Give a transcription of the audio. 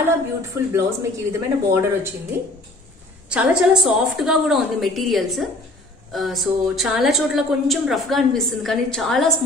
Beautiful blouse, మీకు ఈ విధమైన బార్డర్ వచ్చింది. చాలా చాలా సాఫ్ట్ గా కూడా ఉంది మెటీరియల్స్. సో చాలా చోట్ల కొంచెం రఫ్ గా అనిపిస్తుంది కానీ చాలా.